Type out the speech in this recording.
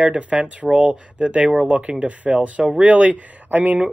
Defense role that they were looking to fill. So really, I mean,